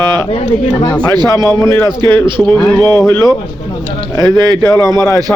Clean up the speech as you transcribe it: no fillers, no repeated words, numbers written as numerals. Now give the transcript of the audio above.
আয়শা মামুনির আজকে শুভ বিবাহ হইল। এই যে এটা হলো আমার আয়শা।